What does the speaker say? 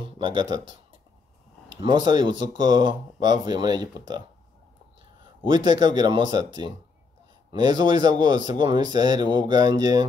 13. Mose abibutsa uko bavuye muri Egiputa. Uwiteka abwira Mose ati: "Mweze uburiza bwose bwo mu Bisirayeli wowe ubwanjye."